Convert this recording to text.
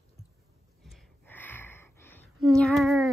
Nyar.